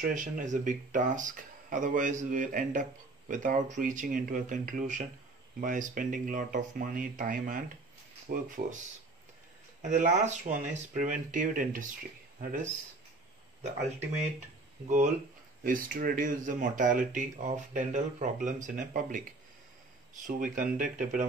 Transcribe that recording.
Is a big task, otherwise we will end up without reaching into a conclusion by spending a lot of money, time and workforce. And the last one is preventive dentistry. That is, the ultimate goal is to reduce the mortality of dental problems in a public. So we conduct